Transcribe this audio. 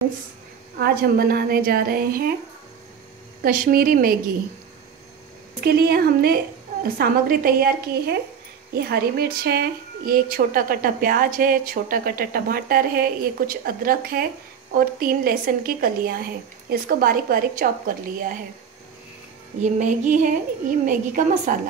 आज हम बनाने जा रहे हैं कश्मीरी मैगी। इसके लिए हमने सामग्री तैयार की है। ये हरी मिर्च है, ये एक छोटा कटा प्याज है, छोटा कटा टमाटर है, ये कुछ अदरक है और 3 लहसुन की कलियां हैं। इसको बारीक बारीक चॉप कर लिया है। ये मैगी है, ये मैगी का मसाला।